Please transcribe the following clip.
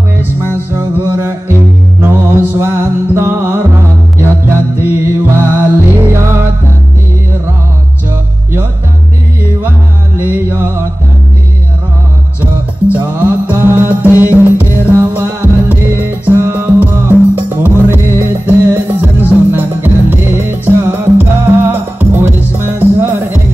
Wis masyhur ing Nuswantara, ya dadi wali ya dadi raja, ya dadi wali ya dadi raja. Joko Tingkir wali Jawa, murid Kanjeng Sunan Kalijaga, wis masyhur ing.